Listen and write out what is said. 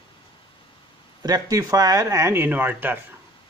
Rectifier and inverter.